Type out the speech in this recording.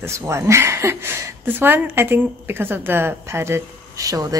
This one. This one, I think because of the padded shoulder.